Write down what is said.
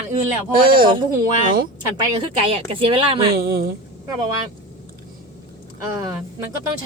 อื่นแล้วเพราะว่าเจ้าของบ่ฮู้ว่า เอ้า ฉันไปก็คือไกลอ่ะก็เสียเวลามาก อืม ก็บอกว่า เออมันก็ต้อง